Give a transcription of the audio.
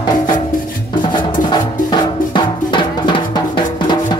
(no speech)